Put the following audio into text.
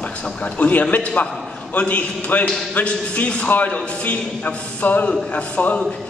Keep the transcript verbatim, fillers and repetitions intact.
Aufmerksamkeit und Ihr Mitmachen. Und ich wünsche viel Freude und viel Erfolg, Erfolg.